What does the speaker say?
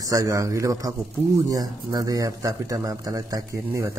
စၢ်ယွၤအဂ့ၢ်လၢပဖးခိၣ်ပူၤညါ နၤဒီးယၤပတၢ်ဖံးတၢ်မၤ ပတၢ်လဲၤတၢ်က့ၤန့ၢ်ဘၣ်တ